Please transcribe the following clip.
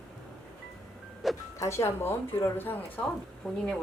다시 한번 뷰러를 사용해서 본인의